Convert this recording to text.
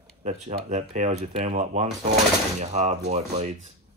That powers your thermal up one side and your hardwired leads.